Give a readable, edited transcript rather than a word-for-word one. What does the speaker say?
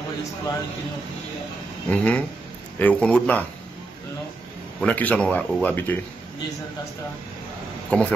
Lapolis pou arete nou. E ou konn Rodma? Non. Ou nan ki zòn ou abite? Dezèl Kastra. Kòman w fè?